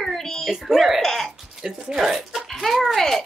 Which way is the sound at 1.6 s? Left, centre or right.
Centre.